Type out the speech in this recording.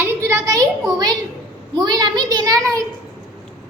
आणि तुला काही मोबाईल आम्ही देणार नाही.